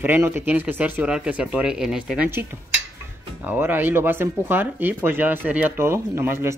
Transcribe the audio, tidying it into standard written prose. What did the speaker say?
Freno te tienes que cerciorar que se atore en este ganchito. Ahora ahí lo vas a empujar y pues ya sería todo. Nomás le